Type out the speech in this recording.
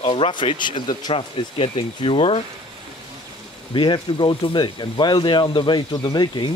Or roughage in the trough is getting fewer, we have to go to milk. And while they are on the way to the milking,